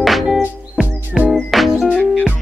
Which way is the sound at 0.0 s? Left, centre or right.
Centre.